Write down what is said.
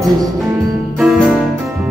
Industry.